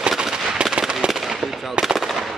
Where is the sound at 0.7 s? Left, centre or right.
Right.